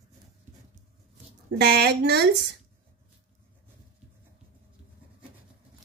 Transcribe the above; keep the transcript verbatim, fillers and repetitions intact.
diagonals.